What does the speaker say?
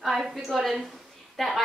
I've forgotten that I